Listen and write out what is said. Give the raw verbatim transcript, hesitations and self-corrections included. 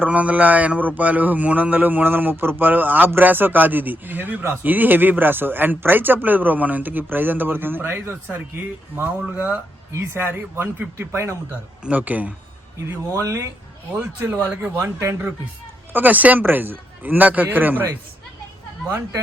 రెండు వందల ఎనభై రూపాయలు, మూడు వందలు, మూడు వందల ముప్పై రూపాయలు ఆ బ్రాసో కాదు ఇది. ఇది హెవీ బ్రాస్. ఇది heavy brasso. And price చెప్పలేదు బ్రో మనం ఇంతకీ. ప్రైస్ ఎంత పడుతుంది? ప్రైస్ వచ్చేసరికి మామూలుగా ఈ శారీ వన్ ఫిఫ్టీ పైన అమ్ముతారు. ఓకే. ఇది ఓన్లీ హోల్సేల్ వాళ్ళకి one ten rupees. Okay, same price ఇందాక cream. Price one ten.